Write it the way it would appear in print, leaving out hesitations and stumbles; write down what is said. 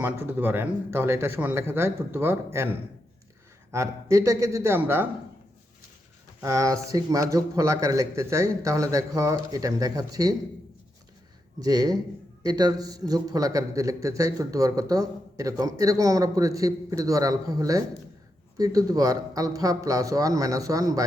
Two to the power n, তাহলে এটা সমান লেখা যায় two to the power n। আর এটাকে যদি আমরা সিগমা যোগফল আকারে লিখতে চাই, তাহলে দেখো, এটা আমি দেখাচ্ছি যে এটার যোগফল আকারে যদি লিখতে চাই, two to the পাওয়ার কত? এরকম এরকম আমরা পড়েছি, P to the power alpha হলে p to the power alpha plus one minus one by।